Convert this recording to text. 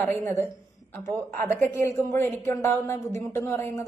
പറയുന്നത്. അപ്പോൾ അതൊക്കെ കേൾക്കുമ്പോൾ എനിക്കുണ്ടാവുന്ന ബുദ്ധിമുട്ടെന്ന് പറയുന്നത്.